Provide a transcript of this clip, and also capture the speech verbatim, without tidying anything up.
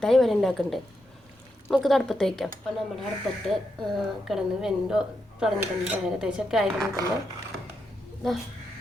വരെ ഉണ്ടാക്കുന്നുണ്ട്. നമുക്കിത് അടുപ്പത്ത് വയ്ക്കാം. അപ്പം നമ്മുടെ അടുപ്പത്ത് കിടന്ന് വെന്തോ തുടങ്ങിയിട്ടുണ്ട്. ഏകദേശമൊക്കെ ആയി തുടങ്ങിയിട്ടുണ്ട്. ഇതാ.